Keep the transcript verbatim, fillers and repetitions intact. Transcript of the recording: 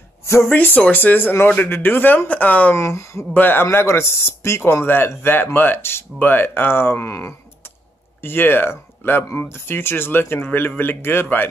the resources in order to do them. Um, but I'm not gonna speak on that that much. But, um, yeah, that, the future is looking really, really good right